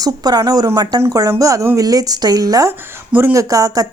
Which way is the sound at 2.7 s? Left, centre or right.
Right.